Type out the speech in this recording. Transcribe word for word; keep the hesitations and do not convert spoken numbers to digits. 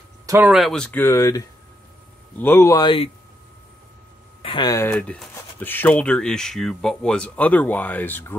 Tunnel Rat was good. Lowlight had the shoulder issue, but was otherwise great.